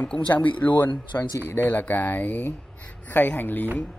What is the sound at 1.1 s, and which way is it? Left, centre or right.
Speech, left.